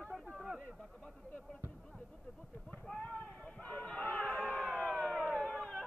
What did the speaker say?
Dacă bate, du-te, du-te, du-te, du-te, du-te!